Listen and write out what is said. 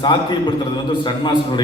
சாத்தியப்படுத்துறது வந்து ஸ்டன் மாஸ்டருடைய.